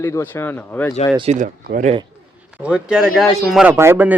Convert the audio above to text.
લીધો છે અને હવે જાય સીધા ઘરે. હવે અત્યારે ગાઈસ, હું મારા ભાઈબંધને.